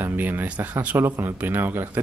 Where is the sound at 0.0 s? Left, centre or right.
Right.